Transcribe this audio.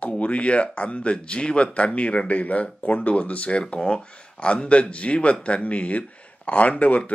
உரிய அந்த ஜீவ தண்ணீர் அண்டையில கொண்டு வந்து சேர்க்கும். அந்த ஜீவ தண்ணீர் ஆண்டவர்கிட்ட.